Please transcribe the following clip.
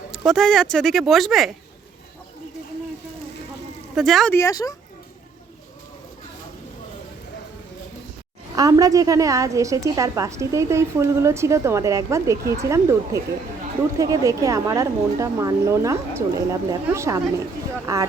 কোথায় যাচ্ছ? ওদিকে বসবে তো, যাও দিয়ে আসো। আমরা যেখানে আজ এসেছি তার পাশটিতেই তো এই ফুলগুলো ছিল, তোমাদের একবার দেখিয়েছিলাম দূর থেকে। দূর থেকে দেখে আমার আর মনটা মানলো না, চলে এলাম দেখো সামনে। আর